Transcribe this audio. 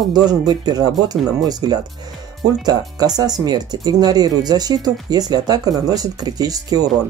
Должен быть переработан, на мой взгляд. Ульта, коса смерти, игнорирует защиту, если атака наносит критический урон.